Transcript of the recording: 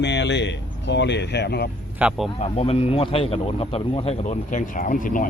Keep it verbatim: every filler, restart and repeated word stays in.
แม่เล่พ่อเล่แท้นะครับ ครับผม อ่าบ่แมันงัวไทยกระโดนครับแต่เป็นงัวไทยกระโดนแข้งขามันสิน้อย